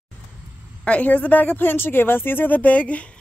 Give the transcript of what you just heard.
All right, here's the bag of plants she gave us. These are the big